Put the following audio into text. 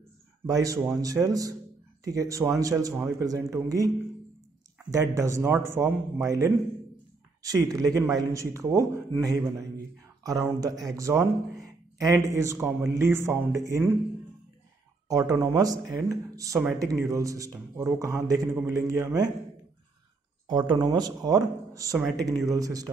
By Schwann cells, ठीक है, Schwann cells वहाँ भी प्रेजेंट होंगी। That does not form myelin sheath, लेकिन माइलिन शीथ को वो नहीं बनाएंगी। Around the axon and is commonly found in autonomous and somatic neural system. और वो कहाँ देखने को मिलेंगी हमें? ऑटोनोमस और somatic neural system.